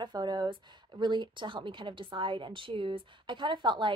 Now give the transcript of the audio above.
Of photos really to help me kind of decide and choose. I kind of felt like